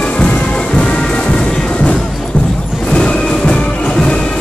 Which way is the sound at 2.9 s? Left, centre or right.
Left.